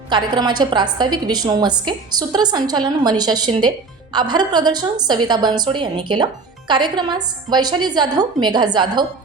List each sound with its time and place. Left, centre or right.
0.1 s a woman's voice: centre